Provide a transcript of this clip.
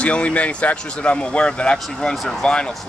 The only manufacturers that I'm aware of that actually runs their vinyl.